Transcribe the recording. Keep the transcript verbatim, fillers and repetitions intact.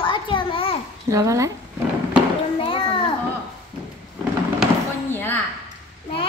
Rồi vào lấy. Mẹ. Con nhẹ là. Mẹ.